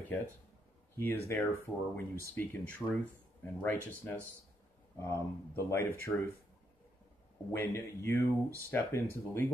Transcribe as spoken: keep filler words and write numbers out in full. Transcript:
He is there for when you speak in truth and righteousness, um, the light of truth. When you step into the legal